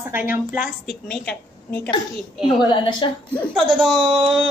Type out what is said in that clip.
Sa kanyang plastic makeup kit. Eh. Nawala na siya. Tadadang!